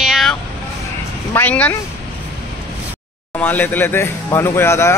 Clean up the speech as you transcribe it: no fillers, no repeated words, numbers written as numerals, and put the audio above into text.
बैंगन। सामान लेते लेते भानु को याद आया।